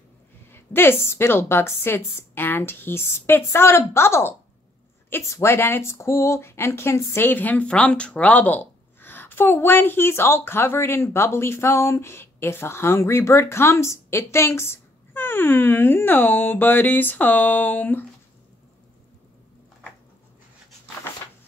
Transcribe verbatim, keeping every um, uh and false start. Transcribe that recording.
This spittlebug sits and he spits out a bubble. It's wet and it's cool and can save him from trouble. For when he's all covered in bubbly foam, if a hungry bird comes, it thinks, hmm, nobody's home.